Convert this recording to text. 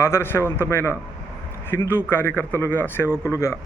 ఆదర్శవంతమైన హిందూ కార్యకర్తలుగా, సేవకులుగా.